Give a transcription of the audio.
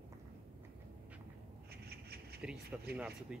313.